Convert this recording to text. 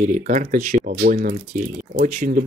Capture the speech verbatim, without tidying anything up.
Карточек по воинам тени. Очень люблю.